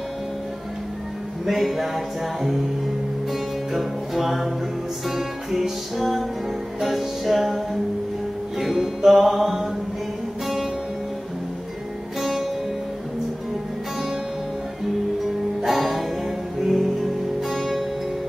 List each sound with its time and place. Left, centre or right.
1.4 s music: centre
3.7 s music: centre
12.2 s music: centre
15.6 s music: centre